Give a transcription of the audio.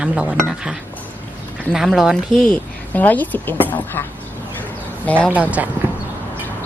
ำร้อนนะคะ น้ำร้อนที่ 120 ml ค่ะ แล้วเราจะ